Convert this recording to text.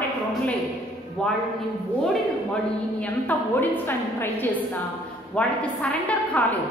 ఇక్కడ ఉండలేదు. వాళ్ళు ఈయన ఎంత ఓడించడానికి ట్రై చేసినా వాళ్ళకి సరెండర్ కాలేదు.